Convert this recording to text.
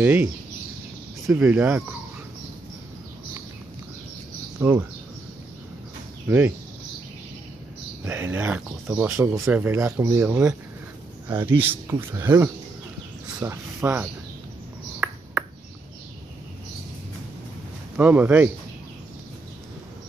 Ei, esse velhaco. Toma. Vem. Velhaco. Tá mostrando que você é velhaco mesmo, né? Arisco, tá vendo? Safado. Toma, vem.